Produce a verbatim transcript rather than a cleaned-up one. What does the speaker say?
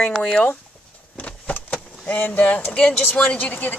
Wheel. And uh, again, just wanted you to get a